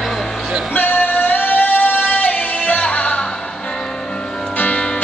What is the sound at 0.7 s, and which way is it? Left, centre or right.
Music, left.